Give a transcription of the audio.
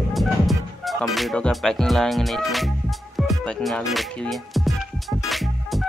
Complete हो गया। Packing लगाएंगे नहीं इसमें, पैकिंग आगे रखी हुई है।